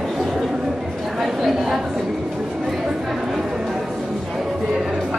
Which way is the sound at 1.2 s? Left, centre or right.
Centre.